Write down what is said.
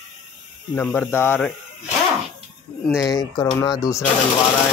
नंबरदार ने कोरोना दूसरा डलवा रहा है।